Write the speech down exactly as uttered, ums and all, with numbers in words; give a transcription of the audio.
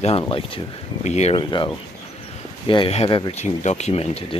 Done like two, a year ago. Yeah, you have everything documented.